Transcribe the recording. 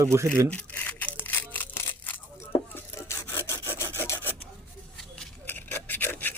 বসিয়ে দেবেন।